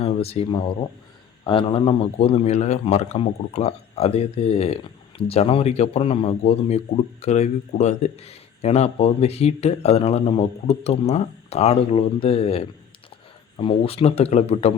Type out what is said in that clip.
விஷயமா வரும். அதனால் நம்ம கோதுமையில் மறக்காமல் கொடுக்கலாம். அதே இது ஜனவரிக்கு அப்புறம் நம்ம கோதுமையை கொடுக்கவே கூடாது. ஏன்னா அப்போ வந்து ஹீட்டு. அதனால் நம்ம கொடுத்தோம்னா ஆடுகள் வந்து நம்ம உஷ்ணத்தை கிளப்பிவிட்ட.